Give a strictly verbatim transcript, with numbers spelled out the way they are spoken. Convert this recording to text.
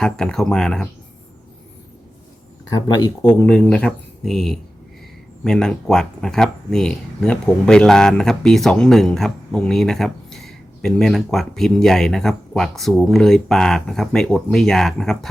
ทักกันเข้ามานะครับ ครับแล้วอีกองค์หนึ่งนะครับ นี่ แม่นางกวักนะครับ นี่เนื้อผงใบลานนะครับ ปีสองหนึ่งครับตรงนี้นะครับ เป็นแม่นางกวักพิมพ์ใหญ่นะครับ กวักสูงเลยปากนะครับ ไม่อดไม่อยากนะครับ